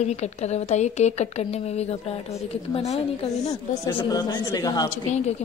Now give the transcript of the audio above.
भी कट कर रहे हैं। बताइए केक कट करने में भी घबराहट हो रही है क्योंकि बनाया नहीं कभी ना। बस अभी मानसी के यहाँ आ चुके हैं क्योंकि।